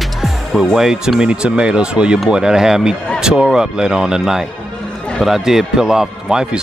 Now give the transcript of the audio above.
With way too many tomatoes for your boy. That'll have me tore up later on tonight. But I did peel off wifey's.